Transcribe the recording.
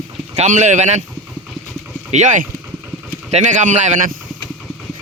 Kăm lơi wan nan. Yoi. Te me kăm lai wan nan.